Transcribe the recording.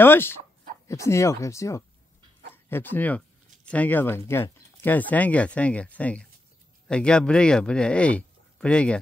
Yavaş. Hepsini yok, hepsi yok. Hepsini yok. Sen gel bakayım, gel. Gel sen gel, sen gel, sen gel. Gel buraya gel, buraya. Ey, buraya gel.